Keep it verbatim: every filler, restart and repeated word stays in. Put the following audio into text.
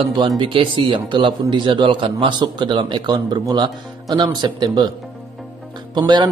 Bantuan B K C yang telah pun dijadwalkan masuk ke dalam akaun bermula enam September. Pembayaran.